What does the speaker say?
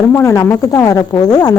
வருமானம் நமக்கு தான் வரப்போகுது. அந்த